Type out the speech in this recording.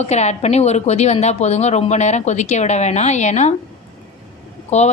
Add பண்ணி ஒரு கொதி வந்தால் போதுங்க. ரொம்ப நேரம் கொதிக்க விட வேணாம். ஏன்னா கோவ.